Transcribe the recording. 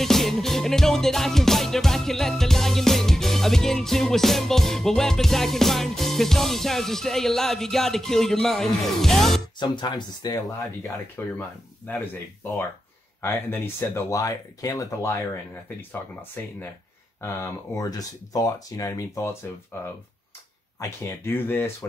Chin. And I know that I can fight or I can let the lion win. I begin to assemble what weapons I can find, 'cause sometimes to stay alive, you gotta kill your mind. Sometimes to stay alive, you gotta kill your mind. That is a bar. All right. And then he said the liar can't let the liar in. And I think he's talking about Satan there. Or just thoughts, you know what I mean? Thoughts of I can't do this. What